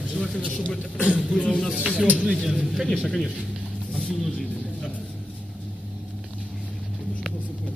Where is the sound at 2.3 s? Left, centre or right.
Centre.